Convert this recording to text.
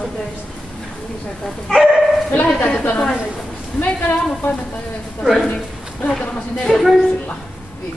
Me lähdetään me ei käydä aamulla paimentaa jo, ja niin me lähdetään varmaan siinä 4 bussilla.